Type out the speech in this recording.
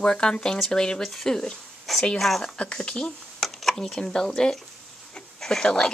Work on things related with food. So you have a cookie, and you can build it with the Lego.